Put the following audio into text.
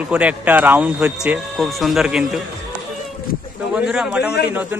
করে একটা রাউন্ড হচ্ছে, খুব সুন্দর কিন্তু। তো বন্ধুরা মোটামুটি নতুন।